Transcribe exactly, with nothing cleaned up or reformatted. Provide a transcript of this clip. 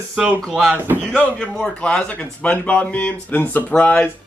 So classic. You don't get more classic in SpongeBob memes than surprise,